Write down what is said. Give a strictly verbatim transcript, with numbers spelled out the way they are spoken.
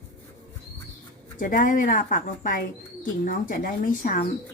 จะได้เวลาปักลงไปกิ่งน้องจะได้ไม่ช้ำ